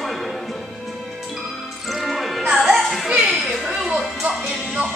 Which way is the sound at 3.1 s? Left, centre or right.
Centre.